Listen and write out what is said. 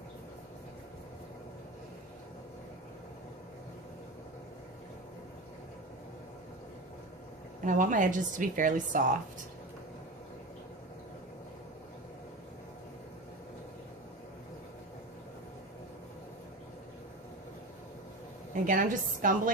And I want my edges to be fairly soft. And again, I'm just scumbling